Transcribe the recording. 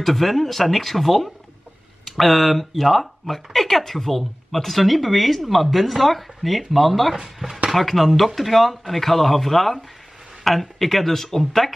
Te vinden, ze hebben niks gevonden. Ja, maar ik heb het gevonden. Maar het is nog niet bewezen, maar dinsdag, nee, maandag, ga ik naar een dokter gaan en ik ga dat gaan vragen. En ik heb dus ontdekt.